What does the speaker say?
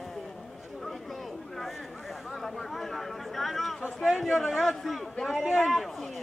Sostegno, ragazzi, sostegno!